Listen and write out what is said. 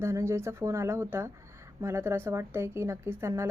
धनंजयचा phone आला होता. मला तर असं वाटतंय की नक्कीच त्यांना.